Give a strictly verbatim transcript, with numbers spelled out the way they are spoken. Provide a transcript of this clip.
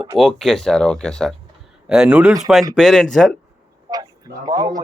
Okay sir, okay sir. Noodles point పేరేంటి sir?